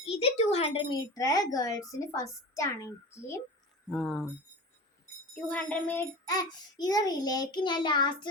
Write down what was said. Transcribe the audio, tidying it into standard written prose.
ഇത് 200 metre ഗേൾസിന് first ആണ് എനിക്ക്. 200 മീറ്റർ ഇത് റിലേക്ക് ഞാൻ ലാസ്റ്റ്.